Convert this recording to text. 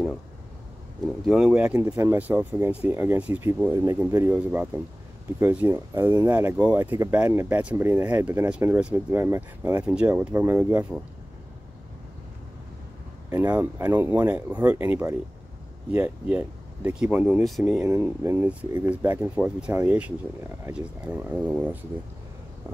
The only way I can defend myself against these people is making videos about them. Because, other than that, I take a bat and I bat somebody in the head, but then I spend the rest of my life in jail. What the fuck am I going to do that for? And now I don't want to hurt anybody. Yet they keep on doing this to me, and then this back and forth retaliation. I don't know what else to do.